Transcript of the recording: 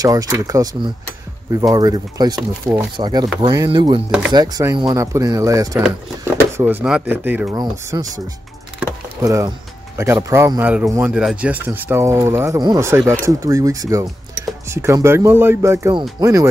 Charge to the customer. We've already replaced them before. So I got a brand new one, the exact same one I put in the last time. So it's not that they the wrong sensors, but I got a problem out of the one that I just installed, I want to say about 2-3 weeks ago. She come back, my light back on. Well, anyway.